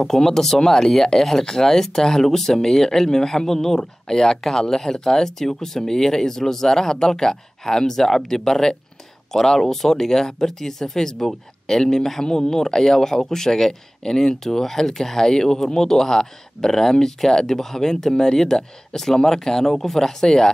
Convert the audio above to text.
Xukuumadda Soomaaliya ee xilqaadista lagu sameeyey Cilmi Maxamuud Nuur ayaa ka hadlay xilqaadistii uu ku sameeyey ra-iisul wasaaraha dalka Xamse Cabdi Barre. Qoraal uu soo dhigay bartiisa Facebook, Cilmi Maxamuud Nuur ayaa waxa uu ku sheegay in intuu xilka hayay uu hormuud u ahaa barnaamijka dib u habeynta maaliyadda, islamarkaana uu ku faraxsan yahay.